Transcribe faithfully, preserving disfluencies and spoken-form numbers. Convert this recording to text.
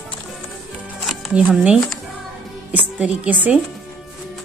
ये हमने इस तरीके से।